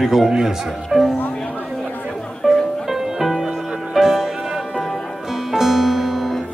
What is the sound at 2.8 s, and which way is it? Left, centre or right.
Music, centre.